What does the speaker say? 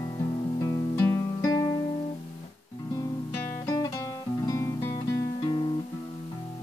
(no speech)